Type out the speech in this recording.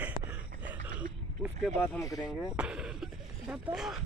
उसके बाद हम करेंगे।